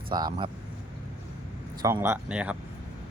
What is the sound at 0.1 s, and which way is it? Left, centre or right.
Speech, centre.